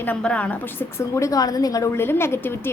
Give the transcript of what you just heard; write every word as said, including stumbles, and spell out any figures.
നമ്പറാണ്. പക്ഷേ സിക്സും കൂടി കാണുന്നത് നിങ്ങളുടെ ഉള്ളിലും നെഗറ്റിവിറ്റി.